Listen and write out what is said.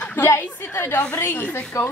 Dej si to dobrý.